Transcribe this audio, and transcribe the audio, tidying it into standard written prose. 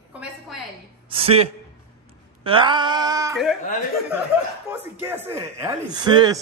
Começa com L. C. Ah! Quê? Como assim? Que é C? L? C.